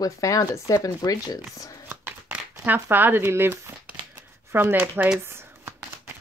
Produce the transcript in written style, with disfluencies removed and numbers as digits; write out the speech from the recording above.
Were found at Seven Bridges. How far did he live from there, please?